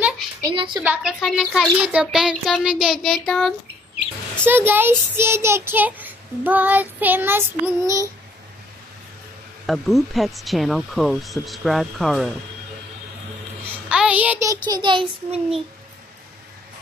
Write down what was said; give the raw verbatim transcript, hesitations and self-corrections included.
इन्हें सुबह का खाना खा लिया, दोपहर का मैं दे देता हूँ। सो गाइस ये देखें बहुत famous Munni. Abu Pets channel को सब्सक्राइब करो। और ये देखिए गाइस मुन्नी।